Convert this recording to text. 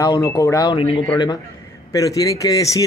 O no cobrado, no hay ningún problema, pero tienen que decir.